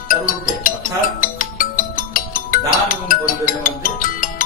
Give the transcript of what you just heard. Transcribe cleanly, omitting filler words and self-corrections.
তার উল্টে, অর্থাৎ দাম এবং পরিমাণের মধ্যে।